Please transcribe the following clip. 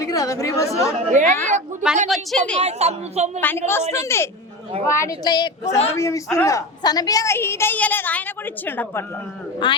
పనికొచ్చింది, పనికొస్తుంది. వాడు ఇట్లా ఎక్కువ సన్నబియ్యం ఇదే ఇయ్యలేదు, ఆయన కూడా ఇచ్చిండు అప్పట్లో.